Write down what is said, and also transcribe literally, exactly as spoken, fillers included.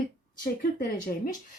şey kırk dereceymiş.